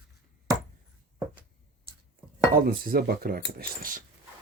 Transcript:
Alın size bakır arkadaşlar.